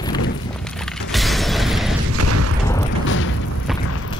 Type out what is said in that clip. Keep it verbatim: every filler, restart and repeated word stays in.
(no speech)